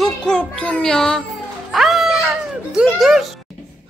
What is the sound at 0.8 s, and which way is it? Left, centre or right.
Speech, centre.